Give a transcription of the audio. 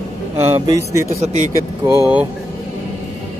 Based dito sa ticket ko,